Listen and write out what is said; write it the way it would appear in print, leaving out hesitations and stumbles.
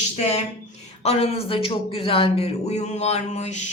İşte aranızda çok güzel bir uyum varmış.